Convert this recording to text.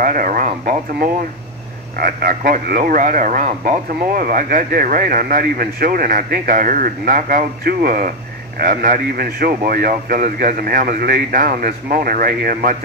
Rider around Baltimore. I caught Lowrider around Baltimore. If I got that right, I'm not even sure. And I think I heard Knockout too. I'm not even sure, boy. Y'all fellas got some hammers laid down this morning right here in my